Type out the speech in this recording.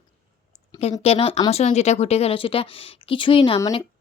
কেন আমার সঙ্গে যেটা ঘটে গেল সেটা কিছুই না, মানে।